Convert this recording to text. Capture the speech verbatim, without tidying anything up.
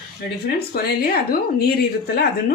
ನೋಡಿ ಫ್ರೆಂಡ್ಸ್, ಕೊನೆಯಲ್ಲಿ ಅದು ನೀರು ಇರುತ್ತಲ್ಲ, ಅದನ್ನು.